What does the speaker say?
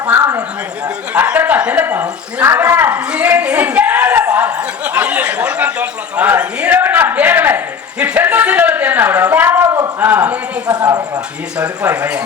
పాము లేదు. అక్కడ కింద పాము. అక్కడ. నీకేడ బాధ? ఈ రోజు నా పేగమే ఈ చిన్న చిన్న తిన్నాడు. లే బాబు, లేట్ అయిపోతుంది. ఈ సదుపాయం అయ్యా.